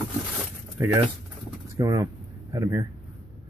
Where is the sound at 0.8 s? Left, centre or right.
Centre.